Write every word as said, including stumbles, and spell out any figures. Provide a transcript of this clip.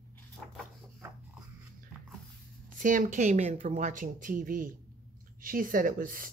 Sam came in from watching T V. She said it was